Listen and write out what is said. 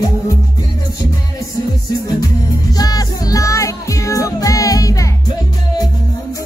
Just like you, baby.